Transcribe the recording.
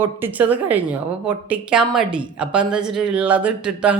പൊട്ടിച്ചത് കഴിഞ്ഞു. അപ്പോൾ പൊട്ടിക്കാൻ മടി. അപ്പോൾ എന്താ വെച്ചിട്ട് ഉള്ളത് ഇട്ടിട്ടാണ്.